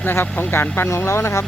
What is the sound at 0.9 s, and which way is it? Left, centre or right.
Speech, left.